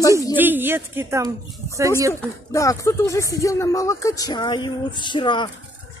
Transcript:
Диетки там, советы. Да, кто-то уже сидел на молокочае вот вчера.